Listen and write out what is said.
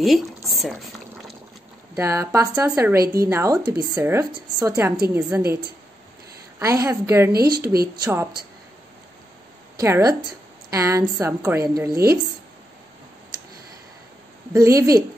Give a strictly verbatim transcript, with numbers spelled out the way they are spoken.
Be served. The pastas are ready now to be served. So tempting, isn't it? I have garnished with chopped carrot and some coriander leaves. Believe it,